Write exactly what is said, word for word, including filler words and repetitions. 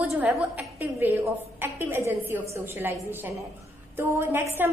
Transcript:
जो है वो active way of active agency of socialization है। तो नेक्स्ट हम।